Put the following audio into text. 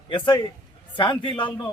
SI శాంతిలాల్ను.